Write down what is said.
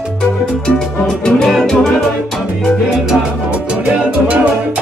Montuneando me voy pa' mi tierra, montuneando me voy.